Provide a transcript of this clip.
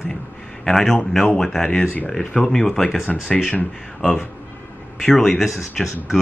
And I don't know what that is yet. It filled me with like a sensation of purely this is just good.